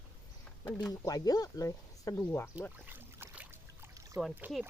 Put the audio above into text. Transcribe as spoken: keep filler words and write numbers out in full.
มันดีกว่าเยอะเลย สะดวกด้วย ส่วนคีบ